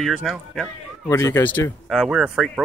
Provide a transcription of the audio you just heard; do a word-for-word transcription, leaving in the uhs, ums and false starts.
Years now. Yeah. What do you guys do? Uh, we're a freight broker.